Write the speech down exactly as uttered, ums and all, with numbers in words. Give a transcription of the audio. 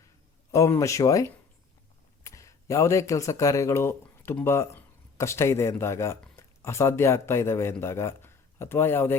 ಓಂ ನಮಃ ಶಿವಾಯ್. ಯಾವುದೇ ಕೆಲಸ ಕಾರ್ಯಗಳು ತುಂಬ ಕಷ್ಟ ಇದೆ ಅಂದಾಗ, ಅಸಾಧ್ಯ ಆಗ್ತಾ ಇದ್ದಾವೆ ಅಂದಾಗ, ಅಥವಾ ಯಾವುದೇ.